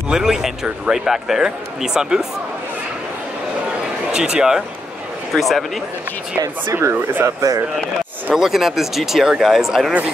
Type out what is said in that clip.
Literally entered right back there, Nissan booth, GTR 370, and Subaru is up there. We're looking at this GTR, guys. I don't know if you